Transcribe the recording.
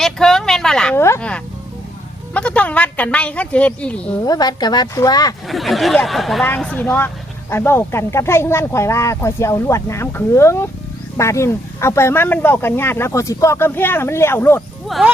ตรเคิงแม่นบ่ล่ะ เออ มันก็ต้องวัดกันใหม่คันสิเฮ็ดอีหลี เออวัดกับวัดตัว อันที่แรกข่อยก็วางสิเนาะอันเว้ากันกับไทเฮือนข่อยว่าข่อยสิเอาลวดน้ำขึงบาดนี้เอาไปมามันเว้ากันยากแล้วข่อยสิก่อกำแพงให้มันแล้วโลด